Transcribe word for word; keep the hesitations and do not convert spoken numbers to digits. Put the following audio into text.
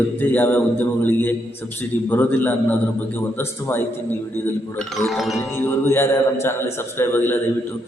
ಯಾವ್ಯಾವ ಉದ್ಯಮಗಳಿಗೆ ಸಬ್ಸಿಡಿ ಬರೋದಿಲ್ಲ ಅನ್ನೋದ್ರ ಬಗ್ಗೆ ಒಂದಷ್ಟು ಮಾಹಿತಿಯನ್ನು ಈ ವಿಡಿಯೋದಲ್ಲಿ ಕೊಡೋ ಪ್ರಯತ್ನ ಮಾಡಿದ್ದೀನಿ. ಇದುವರೆಗೂ ಯಾರ್ಯಾರು ನಮ್ಮ ಚಾನಲ್ಗೆ ಸಬ್ಸ್ಕ್ರೈಬ್ ಆಗಿಲ್ಲ, ದಯವಿಟ್ಟು.